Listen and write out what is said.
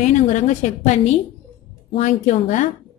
வேணுங்கிறவங்க செக் பண்ணி வாங்கிக்கோங்க.